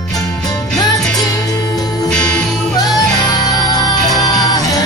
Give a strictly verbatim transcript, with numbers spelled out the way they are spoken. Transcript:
Must do what I